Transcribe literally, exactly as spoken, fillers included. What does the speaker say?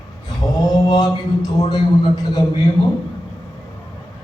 యెహోవా మీకు తోడై ఉన్నట్లుగా మేము.